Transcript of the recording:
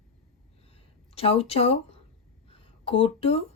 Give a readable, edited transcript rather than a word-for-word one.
சவ் சவ் கூட்டு.